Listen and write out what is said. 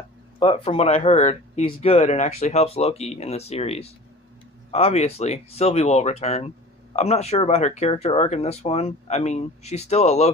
But from what I heard, he's good and actually helps Loki in the series. Obviously, Sylvie will return. I'm not sure about her character arc in this one. I mean, she's still a